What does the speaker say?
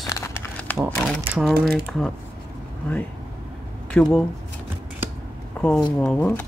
Or ultra rare card, right? Cubo, Crow Rover.